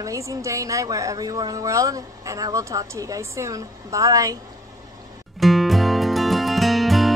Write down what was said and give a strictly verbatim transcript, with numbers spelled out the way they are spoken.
Amazing day, night, wherever you are in the world, and I will talk to you guys soon. Bye!